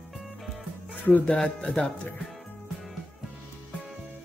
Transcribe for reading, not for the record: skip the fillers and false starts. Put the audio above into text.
through that adapter.